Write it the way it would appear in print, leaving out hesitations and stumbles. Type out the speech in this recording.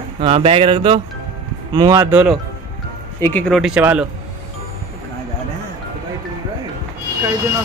हाँ बैग रख दो, मुंह हाथ धो लो, एक एक रोटी चबा लो। कहाँ जा रहे हैं? कई दिनों।